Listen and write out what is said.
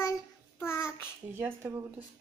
Спать. И я с тобой буду спать.